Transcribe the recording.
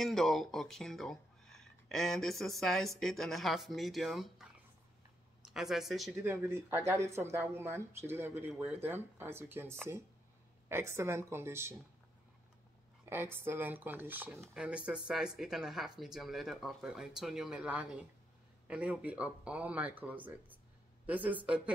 Kindle or Kindle. And this is size 8.5 medium. As I said, she didn't really, I got it from that woman. She didn't really wear them, as you can see. Excellent condition. Excellent condition. And it's a size 8.5 medium leather upper, Antonio Melani. And it'll be up all my closets. This is a